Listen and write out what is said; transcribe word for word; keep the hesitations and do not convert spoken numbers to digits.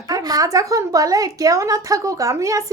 আর মা যখন বলে কেউ না থাকুক আমি আছি।